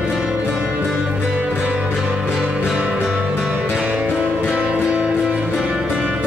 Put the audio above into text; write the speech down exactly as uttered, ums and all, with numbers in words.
(no speech)